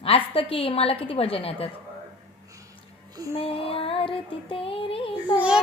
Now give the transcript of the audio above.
असतं की मला किती भजन येतात. मैं आरती तेरी.